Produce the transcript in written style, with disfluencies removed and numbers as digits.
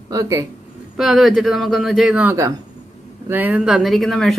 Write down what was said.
Okay, അപ്പോൾ അത് വെച്ചിട്ട് നമുക്കൊന്ന് ചെയ്ത് നോക്കാം. അതായത് തന്നിരിക്കുന്ന മെഷർ.